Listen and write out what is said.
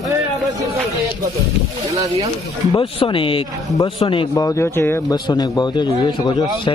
201, 201 ભાવ થયો છે, 201 ભાવ થયો છે. જોઈ શકો છો.